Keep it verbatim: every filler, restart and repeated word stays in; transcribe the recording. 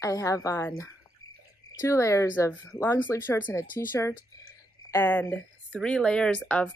I have on two layers of long sleeve shirts and a t-shirt and three layers of